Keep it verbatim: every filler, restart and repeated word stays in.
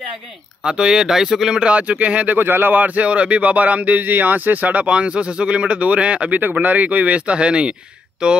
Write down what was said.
हाँ, तो ये ढाई सौ किलोमीटर आ चुके हैं देखो झालावाड़ से, और अभी बाबा रामदेव जी यहाँ से साढ़े पाँच सौ छह सौ किलोमीटर दूर हैं। अभी तक भंडारे की कोई व्यवस्था है नहीं। तो।